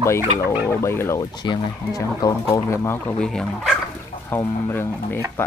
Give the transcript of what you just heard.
3គីឡូ3គីឡូជាងហើយអញ្ចឹងកូនវាមកក៏វារៀងធំរឿងនេះ។